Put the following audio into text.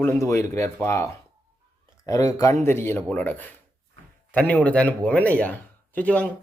விழுந்து போயிருக்கிறார்ப்பா. யாருக்கு கண் தெரியல போல. தண்ணி கொடுத்து அனுப்புவோம். என்ன ஐயா? சுச்சி வாங்க.